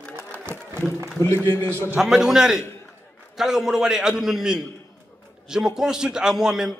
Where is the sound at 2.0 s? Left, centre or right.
Centre.